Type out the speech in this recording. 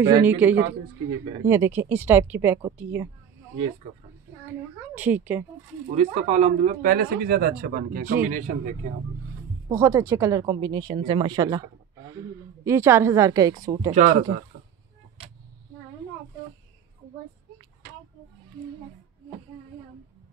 Unique है। ये देखें, इस टाइप की बैक होती है। ये इसका फ्रंट है। ठीक है। और इस दफा अल्हम्दुलिल्लाह पहले से भी ज्यादा अच्छे बन गए। कॉम्बिनेशन देखें आप, बहुत अच्छे कलर कॉम्बिनेशन है माशाल्लाह। ये 4000 का एक सूट है। 4000 का।